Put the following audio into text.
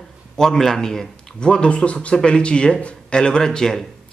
और मिलानी है। वो दोस्तों सबसे पहली चीज़ है aloe vera gel.